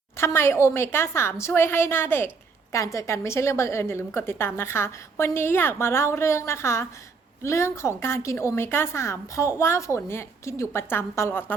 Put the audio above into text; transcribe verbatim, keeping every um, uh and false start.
ทำไมโอเมก้า สาม ช่วยให้หน้าเด็ก การเจอกันไม่ใช่เรื่องบังเอิญอย่าลืมกดติดตามนะคะ วันนี้อยากมาเล่าเรื่องนะคะ เรื่องของการกินโอเมก้า สาม เพราะว่าฝนเนี่ยกินอยู่ประจำตลอด